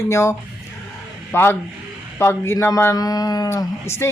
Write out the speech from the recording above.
Nyo. Pag naman.